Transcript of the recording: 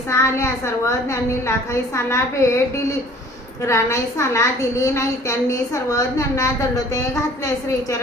आल्या. सर्वज्ञांनी लाखाईसाला भेट दिली, राणाईसाला दिली नाही. त्यांनी सर्वज्ञांना दंडोते घातले. श्रीचरण.